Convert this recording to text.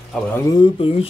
Hablando de